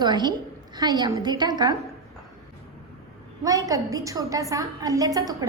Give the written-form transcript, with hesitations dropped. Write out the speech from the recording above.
जो आहे हा यामध्ये टाका व एक अगदी छोटासा आल्याचा तुकडा.